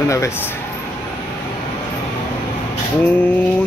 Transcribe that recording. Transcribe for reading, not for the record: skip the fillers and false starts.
Una vez. Un